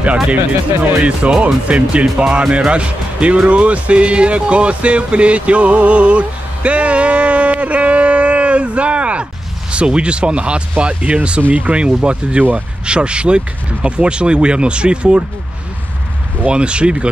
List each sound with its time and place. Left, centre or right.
0.0 s speech: right
1.4 s speech: right
16.4 s speech: right